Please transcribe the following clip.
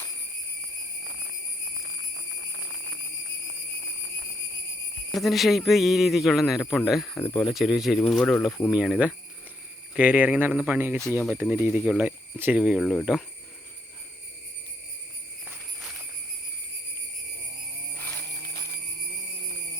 സ്ഥലത്തിന്റെ ഷേപ്പ് ഈ രീതിക്കുള്ള നിരപ്പുണ്ട്. അതുപോലെ ചെറിയ ചെരിവും കൂടെ ഉള്ള ഭൂമിയാണിത്. കയറി ഇറങ്ങി നടന്ന് പണിയൊക്കെ ചെയ്യാൻ പറ്റുന്ന രീതിക്കുള്ള ചെരുവേ ഉള്ളൂ കേട്ടോ.